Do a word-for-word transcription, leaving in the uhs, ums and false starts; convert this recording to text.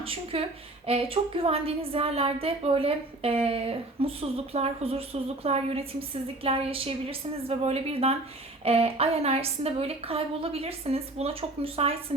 Çünkü e, çok güvendiğiniz yerlerde böyle e, mutsuzluklar, huzursuzluklar, yönetimsizlikler yaşayabilirsiniz ve böyle birden e, ay enerjisinde böyle kaybolabilirsiniz. Buna çok müsaitsiniz.